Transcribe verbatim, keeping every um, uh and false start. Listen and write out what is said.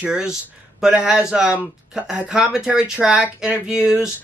But it has um, a commentary track, interviews.